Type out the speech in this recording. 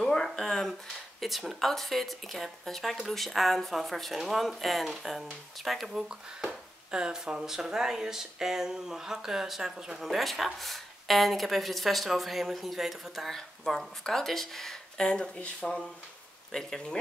Door. Dit is mijn outfit. Ik heb een spijkerbloesje aan van Forever 21 en een spijkerbroek van Stradivarius. En mijn hakken zijn volgens mij van Bershka. En ik heb even dit vest eroverheen, omdat ik niet weet of het daar warm of koud is. En dat is van, weet ik even niet meer.